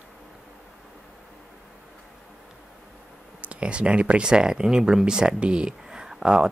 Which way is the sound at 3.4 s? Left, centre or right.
Right.